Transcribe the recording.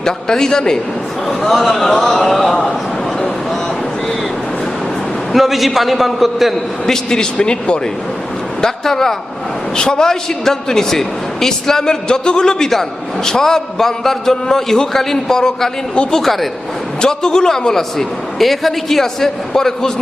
ডাক্তারই জানে। নবীজি পানি পান করতেন 20-30 মিনিট পরে। ডাক্তাররা সবাই সিদ্ধান্ত নিছে, ইসলামের যতগুলো বিধান সব বান্দার জন্য ইহকালীন পরকালীন উপকারের যতগুলো আমল আছে, এখানে কি আছে পরে খোঁজ।